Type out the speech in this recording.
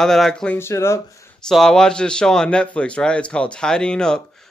Now that I clean shit up. So I watched this show on Netflix, right? It's called Tidying Up.